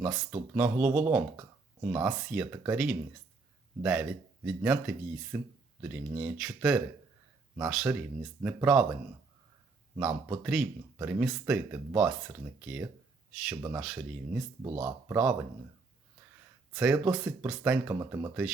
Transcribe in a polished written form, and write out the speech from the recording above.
Наступна головоломка. У нас є така рівність. 9 відняти 8 дорівнює 4. Наша рівність неправильна. Нам потрібно перемістити два сірники, щоб наша рівність була правильною. Це є досить простенька математична.